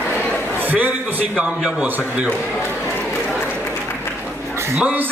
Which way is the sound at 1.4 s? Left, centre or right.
Centre.